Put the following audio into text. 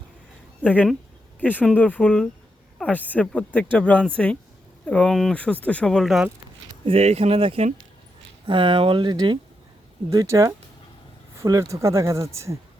দেখেন কি সুন্দর ফুল আসছে প্রত্যেকটা ব্রাঞ্চেই এবং সুস্থ সবল ডাল। যে এইখানে দেখেন অলরেডি দুইটা ফুলের থোকা দেখা যাচ্ছে।